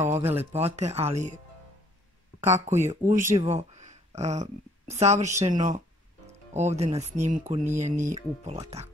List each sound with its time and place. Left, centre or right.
0.0 s speech: centre
0.4 s speech: right
2.3 s a sound: left
2.7 s speech: right